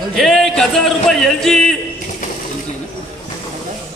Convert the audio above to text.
1000 रुपये LG.